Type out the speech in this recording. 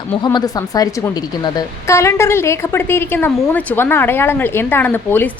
മുഹമ്മദ് സംസാരിച്ചുകൊണ്ടിരിക്കുന്നത്. കലണ്ടറിൽ രേഖപ്പെടുത്തിയിരിക്കുന്ന 3 ചുവന്ന അടയാളങ്ങൾ എന്താണെന്ന് പോലീസ്.